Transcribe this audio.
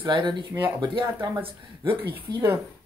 Leider nicht mehr, aber der hat damals wirklich viele